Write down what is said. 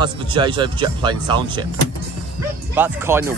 That's the JJ Jetplane sound chip. That's kind of